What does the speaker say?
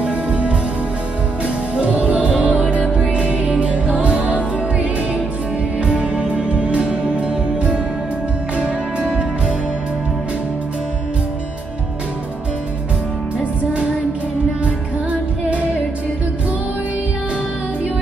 Oh Lord, I bring an offering to you. The sun cannot compare to the glory of your